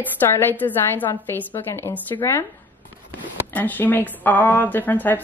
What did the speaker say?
It's Starlight Designs on Facebook and Instagram. And she makes all different types